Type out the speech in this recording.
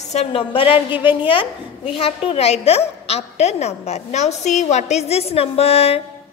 Some number are given here. We have to write the after number. Now see, what is this number?